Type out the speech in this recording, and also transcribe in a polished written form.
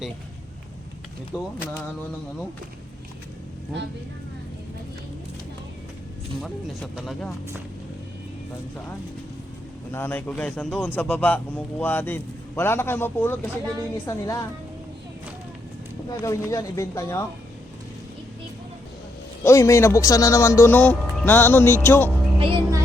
Ito, na ano ng ano. Sabi na nga eh, malinis na. Malinis na talaga. Saan saan. Yung nanay ko guys, andoon sa baba, kumukuha din. Wala na kayo mapulot kasi nilinis na nila. Ano gagawin nyo dyan? Ibenta nyo? Uy, may nabuksan na naman doon, no? Na ano, nicho. Ayun nga.